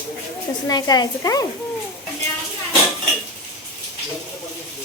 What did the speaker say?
तसं नाही करायचं काय?